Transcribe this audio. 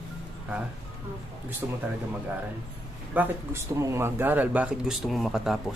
Ha? Opo. Gusto mo talaga mag-aral? Bakit gusto mong mag-aral? Bakit gusto mong makatapos?